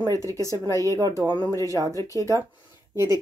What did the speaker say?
मेरे तरीके से बनाइएगा और दुआ में मुझे याद रखिएगा। ये।